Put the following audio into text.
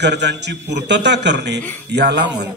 गरजांची पूर्तता करणे याला म्हणतात.